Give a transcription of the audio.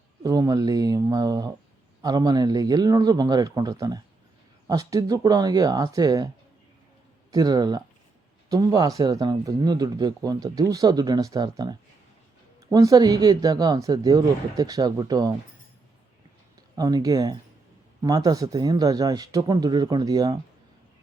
ರೂಮಲ್ಲಿ, ಅರಮನೆಯಲ್ಲಿ ಎಲ್ಲಿ ನೋಡಿದ್ರೂ ಬಂಗಾರ ಇಟ್ಕೊಂಡಿರ್ತಾನೆ. ಅಷ್ಟಿದ್ದರೂ ಕೂಡ ಅವನಿಗೆ ಆಸೆ ತೀರಲ್ಲ. ತುಂಬ ಆಸೆ ಇರುತ್ತೆ, ನನಗೆ ಇನ್ನೂ ದುಡ್ಡು ಬೇಕು ಅಂತ ದಿವಸ ದುಡ್ಡು ಎಣಿಸ್ತಾ ಇರ್ತಾನೆ. ಒಂದು ಸಾರಿ ಹೀಗೆ ಇದ್ದಾಗ ಒಂದು ಸರಿ ದೇವರು ಪ್ರತ್ಯಕ್ಷ ಆಗಿಬಿಟ್ಟು ಅವನಿಗೆ ಮಾತಾಡ್ಸುತ್ತೆ, ಏನು ರಾಜ, ಇಷ್ಟಕ್ಕೊಂದು ದುಡ್ಡು ಇಟ್ಕೊಂಡಿದೀಯಾ?